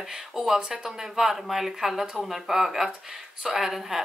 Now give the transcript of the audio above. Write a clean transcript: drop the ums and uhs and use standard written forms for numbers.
Oavsett om det är varma eller kalla toner på ögat så är den här.